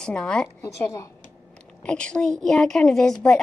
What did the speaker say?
It's not. Actually, yeah, it kind of is, but